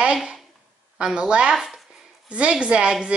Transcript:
On the left, zigzag,